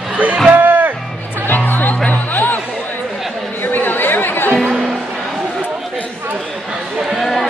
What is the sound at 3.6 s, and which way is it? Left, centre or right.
Chatter, left.